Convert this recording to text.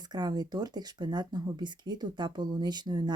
Яскравий тортик шпинатного бісквіту та полуничною.